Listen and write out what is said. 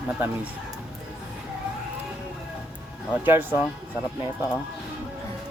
Matamis. Oh, Charles, oh. Sarap na ito, oh.